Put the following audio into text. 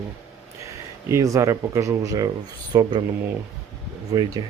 І зараз покажу вже в собраному виді.